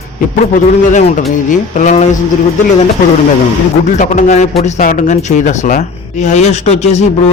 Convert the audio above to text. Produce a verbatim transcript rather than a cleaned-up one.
ఎప్పుడు పొదుగుడి మీదే ఉంటుంది. ఇది పిల్లల వేసి తిరుగుద్ది, లేదంటే పొదుగుడి మీద ఉంటుంది. ఇది గుడ్లు తొక్కడం కానీ పొడిసి తాగడం కానీ చేయదు అసలు. ఇది హైయెస్ట్ వచ్చేసి ఇప్పుడు.